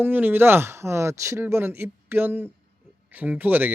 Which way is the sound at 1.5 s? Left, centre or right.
Right.